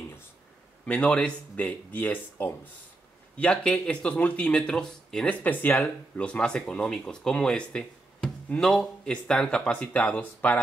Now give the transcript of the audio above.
Menores de 10 ohms, ya que estos multímetros, en especial los más económicos como este, no están capacitados para